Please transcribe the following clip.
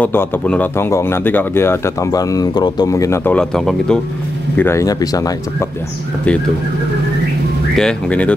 Kroto ataupun ulat hongkong. Nanti kalau dia ada tambahan kroto mungkin atau ulat hongkong itu birahinya bisa naik cepat ya, seperti itu. Oke, mungkin itu.